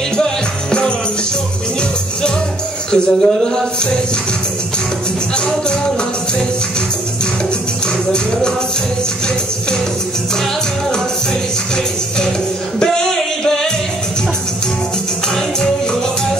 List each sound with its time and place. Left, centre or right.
0.2 s music: left
2.9 s a sound: centre
11.7 s music: centre